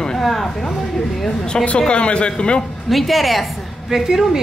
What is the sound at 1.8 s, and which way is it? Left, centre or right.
Speech, left.